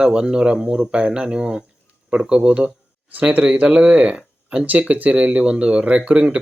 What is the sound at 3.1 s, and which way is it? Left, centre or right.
Speech, right.